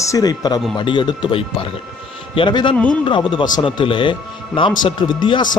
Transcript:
ஆசீரை பெறவும் அடியெடுத்து வைப்பார்கள். எனவேதான் மூன்றாவது வசனத்திலே நாம் சற்று வித்தியாச.